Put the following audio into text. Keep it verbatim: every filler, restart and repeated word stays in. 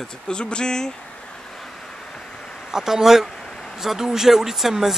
Do Zubří. A tamhle vzadu už je ulice Mezi.